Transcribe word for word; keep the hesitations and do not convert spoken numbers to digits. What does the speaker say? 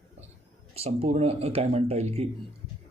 संपूर्ण काय म्हणता येईल की.